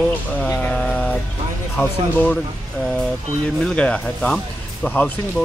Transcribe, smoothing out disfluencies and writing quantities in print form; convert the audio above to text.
Housing board को ये मिल गया है काम, तो हाउसिंग बोर्ड।